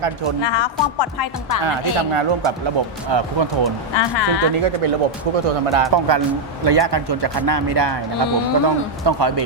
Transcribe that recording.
กันชน นะคะ ความปลอดภัยต่างๆนั่นเอง ที่ทำงานร่วมกับระบบ cruise control อ่าฮะ ซึ่งตัวนี้ก็จะเป็นระบบ cruise control ธรรมดา ป้องกันระยะการชนจากคันหน้าไม่ได้นะครับผมก็ต้องคอยเบรก